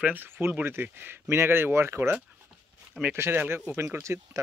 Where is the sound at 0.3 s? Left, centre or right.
Right.